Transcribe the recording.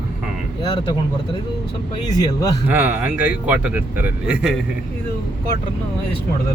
ಯಾರು ತಗೊಂಡು ಬರ್ತಾರೆ? ಇದು ಸ್ವಲ್ಪ ಈಸಿ ಅಲ್ವಾ? ಹಂಗಾಗಿ ಕ್ವಾರ್ಟರ್ ಇಡ್ತಾರೆ ಅಲ್ಲಿ. ಇದು ಕ್ವಾರ್ಟರ್ನ ಅಡ್ಜಸ್ಟ್ ಮಾಡೋದು.